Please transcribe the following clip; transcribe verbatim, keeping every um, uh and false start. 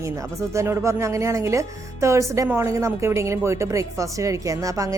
അപ്പോൾ സുത്തനോട് പറഞ്ഞു, അങ്ങനെയാണെങ്കിൽ തേഴ്സ്ഡേ മോർണിംഗ് നമുക്ക് എവിടെയെങ്കിലും പോയിട്ട് ബ്രേക്ക്ഫാസ്റ്റ് കഴിക്കാമെന്ന്. അപ്പോൾ അങ്ങനെ.